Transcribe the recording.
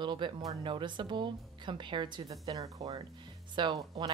Little bit more noticeable compared to the thinner cord. So when